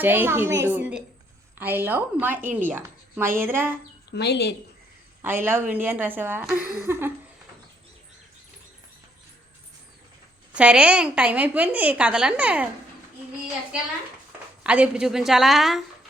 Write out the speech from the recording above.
జై Hindu. I love my India. My ఎదురా? My లేదు. I love India అని రాసావా? సరే, టైం అయిపోయింది, కదలండి. ఇది ఎక్కలా? అది ఎప్పుడు చూపించాలా?